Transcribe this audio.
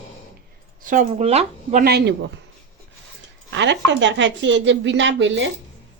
সবগুলা বানাই নেব। আরেকটা দেখাচ্ছি, এই যে বিনা বেলে।